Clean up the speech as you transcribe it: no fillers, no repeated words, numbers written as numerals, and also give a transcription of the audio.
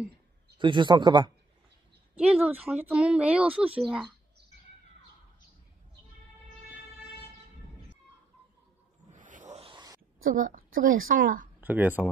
自己去上课吧。今天怎么没有数学？这个也上了。这个也上了。